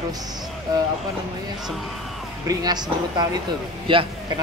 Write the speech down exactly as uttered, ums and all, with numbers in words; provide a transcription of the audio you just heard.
Harus eh, apa namanya, beringas brutal itu gitu. Ya.